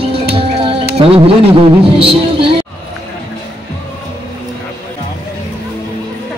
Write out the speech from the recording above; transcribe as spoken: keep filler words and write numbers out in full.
सभी हिले नहीं कोई भी।